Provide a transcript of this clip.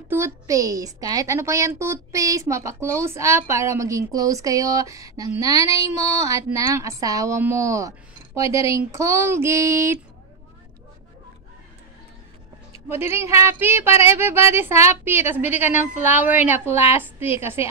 Toothpaste. Kahit ano pa yan toothpaste, mapa-close up para maging close kayo ng nanay mo at ng asawa mo. Pwede rin Colgate. Pwede rin happy para everybody's happy. Tapos bili ka ng flower na plastic kasi.